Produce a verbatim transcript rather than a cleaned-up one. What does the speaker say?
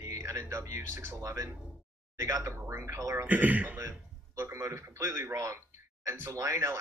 The N N W six eleven. They got the maroon color on the on the locomotive completely wrong. And so Lionel